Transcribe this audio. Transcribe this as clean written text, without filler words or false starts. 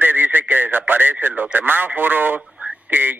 Dice que desaparecen los semáforos, que